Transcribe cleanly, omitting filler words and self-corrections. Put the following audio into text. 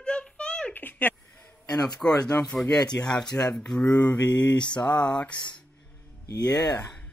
The fuck? And of course, don't forget you have to have groovy socks. Yeah.